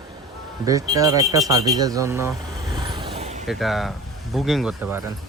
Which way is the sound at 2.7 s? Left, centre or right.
Centre.